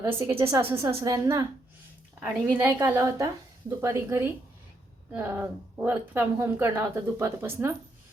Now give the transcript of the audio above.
रसिकेच्या सासू सासऱ्यांना आणि विनायक आला होता दुपारी घरी, work from home करणार होता दुपारपासनं.